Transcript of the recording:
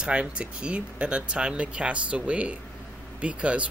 Time to keep and a time to cast away. Because